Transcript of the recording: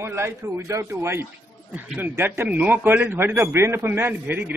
Life without wife. So that time no college, what is the brain of a man? Very great.